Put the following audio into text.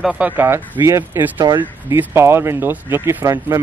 Of our car we have installed these power windows जो कि front में।